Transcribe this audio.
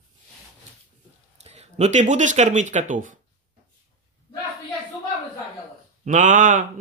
Ну ты будешь кормить котов? Здравствуй, я з зубами зайнялась. На.